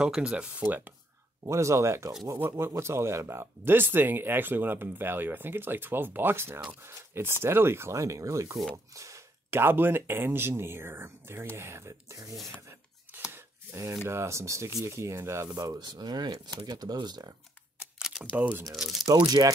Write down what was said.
Tokens that flip. What does all that go? What's all that about? This thing actually went up in value. I think it's like 12 bucks now. It's steadily climbing. Really cool. Goblin Engineer. There you have it. There you have it. And some Sticky Icky and the bows. All right, so we got the bows there. Bows nose. Bojack.